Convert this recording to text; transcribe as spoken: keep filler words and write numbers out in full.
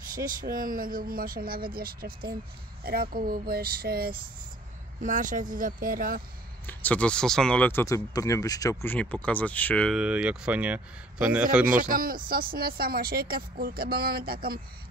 Przyszłym lub może nawet jeszcze w tym roku, bo jeszcze jest marzec dopiero. Co do sosen, Olek, to ty pewnie byś chciał później pokazać, e, jak fajnie, fajny efekt można. Taką sosnę samosiejkę w kulkę, bo mamy taką.